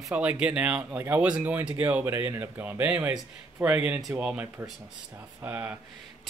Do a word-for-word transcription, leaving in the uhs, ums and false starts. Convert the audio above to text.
I felt like getting out. Like I wasn't going to go, but I ended up going. But anyways, before I get into all my personal stuff, uh,